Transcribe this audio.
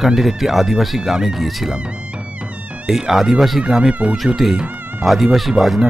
ঝাড়খণ্ডের একটি আদিবাসী গ্রামে গিয়েছিলাম। এই আদিবাসী গ্রামে পৌঁছতেই আদিবাসী বাজনা।